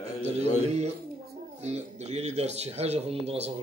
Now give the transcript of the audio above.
الدريه اللي دارت شي حاجة في المدرسة.